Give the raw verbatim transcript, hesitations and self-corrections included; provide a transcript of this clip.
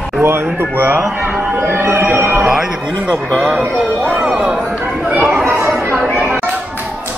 우와, 이건 또 뭐야? 아, 이게 눈인가 보다.